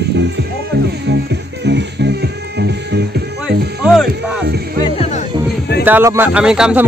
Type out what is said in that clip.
এতিয়া অলপ আমি কাম চাম।